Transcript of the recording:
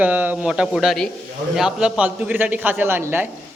मोठा पुढारी हे आपलं फालतुगिरीसाठी खास याला आणलेलं आहे.